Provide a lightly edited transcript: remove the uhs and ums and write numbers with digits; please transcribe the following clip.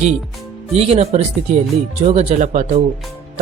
ಈಗಿನ ಪರಿಸ್ಥಿತಿಯಲ್ಲಿ ಜೋಗ ಜಲಪಾತವು.